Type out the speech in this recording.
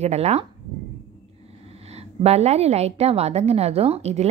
பல்லாரி லைட்டாக வதங்கினதும் இதில்